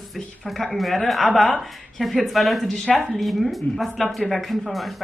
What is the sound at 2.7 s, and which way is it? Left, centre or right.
Speech, centre.